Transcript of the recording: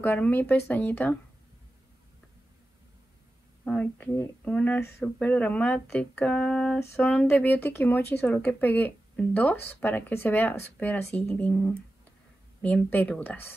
Colocar mi pestañita. Aquí una súper dramática. Son de Beauty Kimochi, solo que pegué dos para que se vea súper así, bien, bien peludas.